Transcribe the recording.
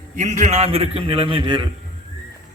இன்று நாம் இருக்கும் நிலைமை வேறு.